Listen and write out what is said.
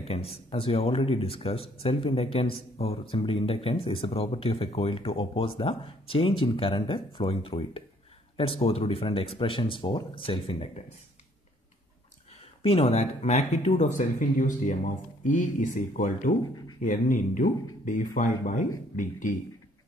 As we have already discussed, self-inductance or simply inductance is a property of a coil to oppose the change in current flowing through it. Let's go through different expressions for self-inductance. We know that magnitude of self-induced EMF E is equal to N into d phi by dt.